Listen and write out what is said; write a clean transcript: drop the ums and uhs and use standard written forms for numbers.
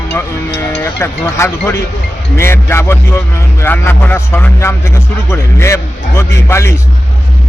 একটা হাত ঘড়ি, মেয়ের যাবতীয় রান্না করার সরঞ্জাম থেকে শুরু করে লেপ, গদি, বালিশ।